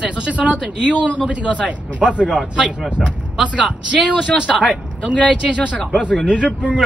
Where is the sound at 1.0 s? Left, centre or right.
Left.